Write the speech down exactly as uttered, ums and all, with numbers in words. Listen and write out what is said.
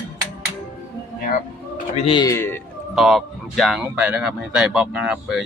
นี่ครับ วิธีตอกลูกยางลงไปนะครับ ให้ใส่บล็อกนะครับเบอร์